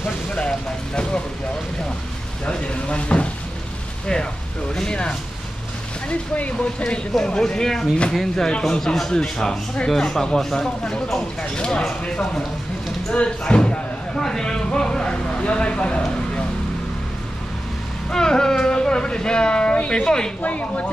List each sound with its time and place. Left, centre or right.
2.4 s speech: left
4.7 s speech: left
6.0 s speech: left
7.2 s speech: centre
8.5 s speech: centre
11.4 s speech: left
13.1 s speech: left
18.1 s speech: centre
20.4 s speech: left